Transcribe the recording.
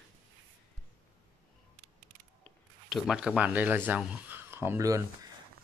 Trước mắt các bạn đây là dòng hom lươn.